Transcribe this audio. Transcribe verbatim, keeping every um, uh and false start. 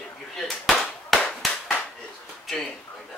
You hit, it's chain like that.